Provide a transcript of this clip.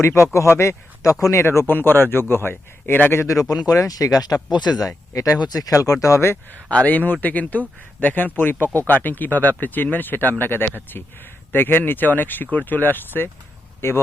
পরিপক্ক হবে তখনই এটা রোপণ করার যোগ্য হয়। এর আগে যদি রোপণ করেন সেই গাছটা পচে যায়, এটাই হচ্ছে খেয়াল করতে হবে। আর এই মুহূর্তে কিন্তু দেখেন পরিপক্ক কাটিং কিভাবে আপনি চিনবেন সেটা আপনাকে দেখাচ্ছি। দেখেন নিচে অনেক শিকড় চলে আসছে এবং